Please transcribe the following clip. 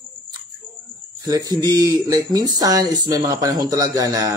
Like, hindi, like minsan is may mga panahon talaga na